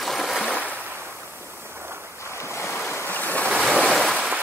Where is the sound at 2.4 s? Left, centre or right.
Left.